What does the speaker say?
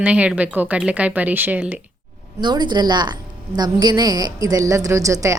ಹೇಳಬೇಕು ಕಡಲೆಕಾಯಿ ಪರಿಷೆಯಲ್ಲಿ. ನೋಡಿದ್ರಲ್ಲ, ನಮಗೇನೆ ಇದೆಲ್ಲದ್ರ ಜೊತೆ.